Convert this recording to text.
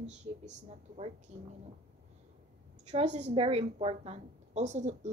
Is not working. Trust is very important. Also,